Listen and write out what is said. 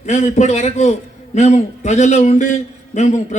మేము ఇప్పటి వరకు మేము ప్రజల్లో ఉండి మేము.